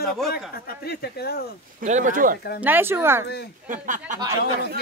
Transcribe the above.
La boca. Hasta triste ha quedado. Dale, pues, Sugar. Dale, Sugar.